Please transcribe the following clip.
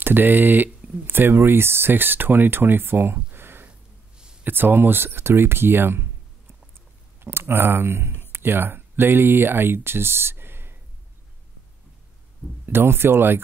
Today, February 6, 2024. It's almost 3 p.m. Yeah, lately I just don't feel like